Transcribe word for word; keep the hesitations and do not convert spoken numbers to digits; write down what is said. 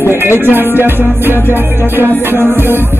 De ellas, ya, ya, ya, ya, ya, ya.